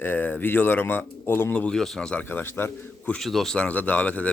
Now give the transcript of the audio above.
Videolarımı olumlu buluyorsunuz arkadaşlar. Kuşçu dostlarınıza davet edebilirsiniz.